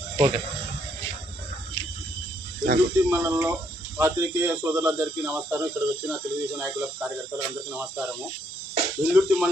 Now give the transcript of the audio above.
Okay. Veldurthi మండలంలో పాత్రికేయ సోదరులందరికీ నమస్కారం. ఇక్కడ వచ్చిన తెలుగుదేశం నాయకుల, కార్యకర్తలు అందరికీ నమస్కారము. వెల్దుర్తి.